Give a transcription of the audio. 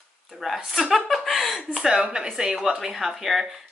the rest. So let me see what we have here.